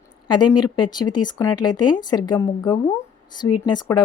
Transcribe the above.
అదే మీరు పచ్చివి తీసుకున్నట్లయితే సరిగ్గా ముగ్గవు, స్వీట్నెస్ కూడా.